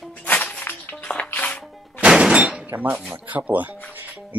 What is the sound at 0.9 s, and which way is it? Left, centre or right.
Music, left.